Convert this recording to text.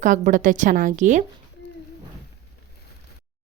ಆಗಿಬಿಡುತ್ತೆ ಚೆನ್ನಾಗಿ.